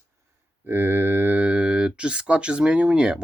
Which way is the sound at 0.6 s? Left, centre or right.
Right.